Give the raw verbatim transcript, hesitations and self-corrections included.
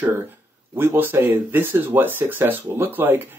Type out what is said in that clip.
We will say this is what success will look like.